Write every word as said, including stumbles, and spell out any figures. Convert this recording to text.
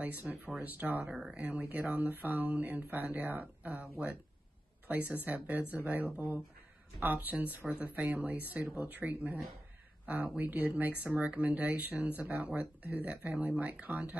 Placement for his daughter, and we get on the phone and find out uh, what places have beds available, options for the family, suitable treatment. Uh, we did make some recommendations about what who that family might contact.